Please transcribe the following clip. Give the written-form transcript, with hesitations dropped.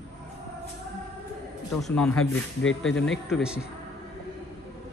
এটা অবশ্য non hybrid, রেটটার জন্য একটু বেশি।